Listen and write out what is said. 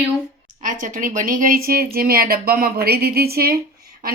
આ ચટણી બની ગઈ છે, જે મેં આ ડબ્બામાં ભરી દીધી છે. અને